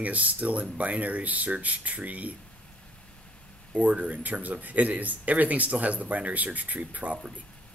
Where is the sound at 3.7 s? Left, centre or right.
Right.